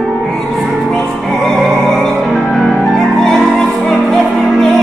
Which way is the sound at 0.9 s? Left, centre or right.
Centre.